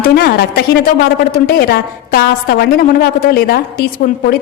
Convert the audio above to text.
అంతేనా? రక్తహీనతో బాధపడుతుంటే కాస్త వండిన మునగాకుతో లేదా టీ స్పూన్ పొడి.